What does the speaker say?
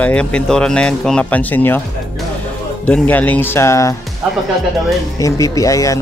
Yung pintura na yan, kung napansin nyo, doon galing sa MPPI yan.